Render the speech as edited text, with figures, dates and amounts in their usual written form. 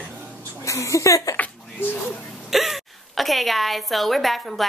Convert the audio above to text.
Okay guys, so we're back from Black